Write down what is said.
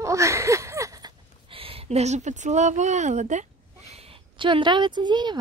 Даже поцеловала, да? Че, нравится дерево?